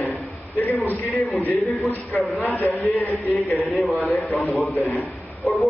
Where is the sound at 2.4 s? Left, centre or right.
Left.